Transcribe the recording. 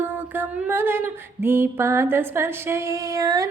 కమ్మదనం, నీ పాద స్పర్శయే.